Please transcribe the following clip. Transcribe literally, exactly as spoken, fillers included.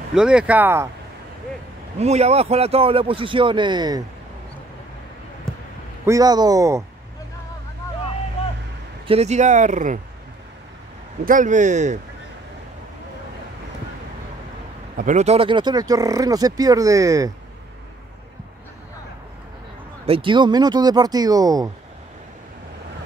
Lo deja muy abajo la tabla de posiciones. Cuidado. Quiere tirar Galve. La pelota ahora que no está en el terreno se pierde. veintidós minutos de partido.